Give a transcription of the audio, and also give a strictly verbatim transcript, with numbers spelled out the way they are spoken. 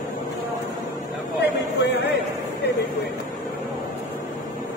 这没贵，哎，这没贵。